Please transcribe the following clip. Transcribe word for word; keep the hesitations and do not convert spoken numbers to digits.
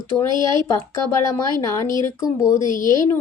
துணையாய் பக்கபலமாய் நான் இருக்கும் போது ஏன்?